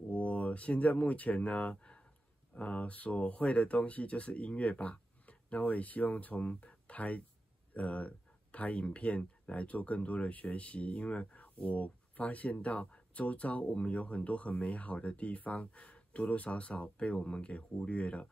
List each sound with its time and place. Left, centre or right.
0.1 s speech: left